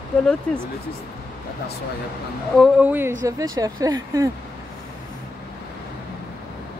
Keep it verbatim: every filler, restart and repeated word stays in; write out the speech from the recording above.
De lotus. Le lotus, attention, il y a plein de- Oh, oh oui, je vais chercher.